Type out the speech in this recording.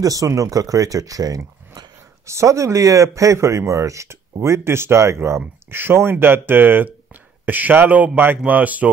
The Sundhnúka crater chain. Suddenly a paper emerged with this diagram showing that a shallow magma